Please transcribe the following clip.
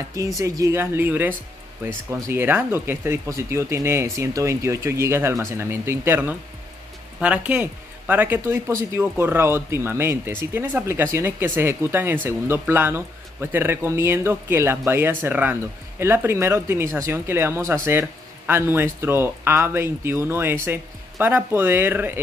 15 GB libres, pues considerando que este dispositivo tiene 128 GB de almacenamiento interno. ¿Para qué? Para que tu dispositivo corra óptimamente. Si tienes aplicaciones que se ejecutan en segundo plano, pues te recomiendo que las vayas cerrando. Es la primera optimización que le vamos a hacer a nuestro A21s para poder